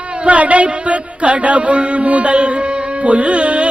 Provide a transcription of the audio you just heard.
படைப்பு கடவுள் முதல் புல்.